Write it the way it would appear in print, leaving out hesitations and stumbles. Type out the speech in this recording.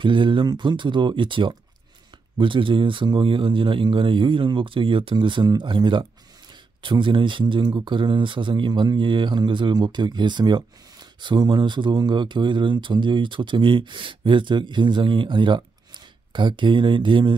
빌헬름 분트도 있지요. 물질적인 성공이 언제나 인간의 유일한 목적이었던 것은 아닙니다. 중세는 신정국가라는 사상이 만개하는 것을 목격했으며 수많은 수도원과 교회들은 존재의 초점이 외적 현상이 아니라 각 개인의 내면